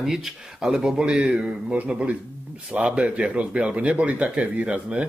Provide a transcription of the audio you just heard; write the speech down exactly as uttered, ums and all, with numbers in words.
Nič, alebo boli, možno boli slabé tie hrozby, alebo neboli také výrazné.